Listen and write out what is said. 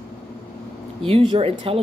Use your intelligence.